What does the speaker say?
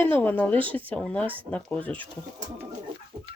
Вона лишиться у нас на козочку.